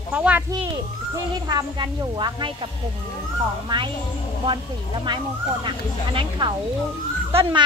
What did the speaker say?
เพราะว่าที่ทำกันอยู่อะให้กับกลุ่มของไม้บอนสีและไม้มงคลอะอันนั้นเขา ต้นไม้